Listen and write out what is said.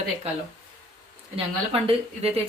തേക്കാലോ. ഞങ്ങൾ പണ്ട് ഇതേ.